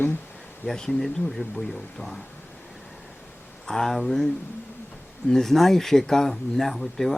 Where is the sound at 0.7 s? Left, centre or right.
Centre.